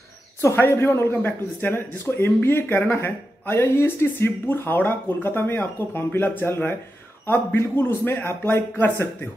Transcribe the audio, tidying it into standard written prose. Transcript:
So hi everyone, welcome back to this channel. जिसको MBA करना है, IIEST Shibpur Howrah Kolkata में आपको form fill up चल रहा है, आप बिल्कुल उसमें अप्लाई कर सकते हो।